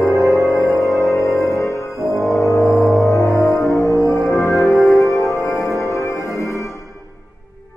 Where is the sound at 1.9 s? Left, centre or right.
Right.